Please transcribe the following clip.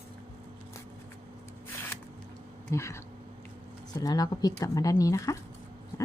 นี่ค่ะ เสร็จแล้วเราก็พลิกกลับมาด้านนี้นะคะ